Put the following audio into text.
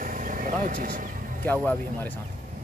बताओ एक चीज़ क्या हुआ अभी हमारे साथ।